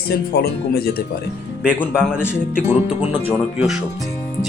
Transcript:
ফলন কমে যেতে পারে। বেগুন বাংলাদেশের একটি গুরুত্বপূর্ণ জনপ্রিয় সবজি।